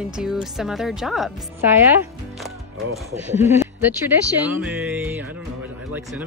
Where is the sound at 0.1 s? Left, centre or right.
Centre.